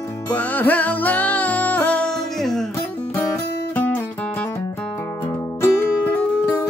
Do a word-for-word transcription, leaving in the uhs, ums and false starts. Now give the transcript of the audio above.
But I love you.